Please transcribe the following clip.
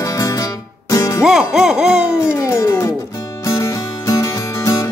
Wow!